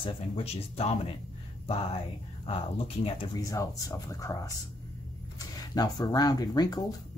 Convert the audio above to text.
And which is dominant by looking at the results of the cross. Now for round and wrinkled,